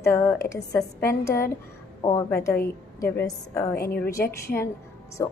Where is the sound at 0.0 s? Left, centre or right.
Centre.